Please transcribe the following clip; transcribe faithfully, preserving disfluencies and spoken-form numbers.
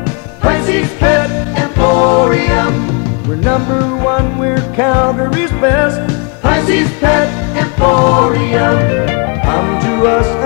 Pricey's Pet Emporium. We're number one, we're Calgary's best. Pricey's Pet Emporium. Come to us.